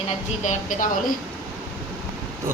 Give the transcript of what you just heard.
Energy লাগবে তাহলে। তো।